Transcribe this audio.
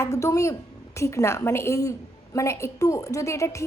একদমই ঠিক না। মানে একটু যদি এটা ঠিক।